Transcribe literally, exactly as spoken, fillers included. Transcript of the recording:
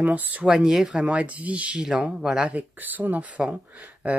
Vraiment soigner, vraiment être vigilant, voilà, avec son enfant. Euh,